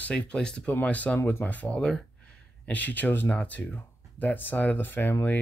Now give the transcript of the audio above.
Safe place to put my son with my father, and she chose not to. That side of the family.